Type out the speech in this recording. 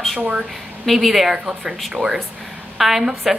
Sure, maybe they are called French doors. I'm obsessed.